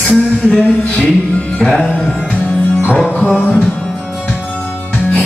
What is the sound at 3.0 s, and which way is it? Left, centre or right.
Music, centre.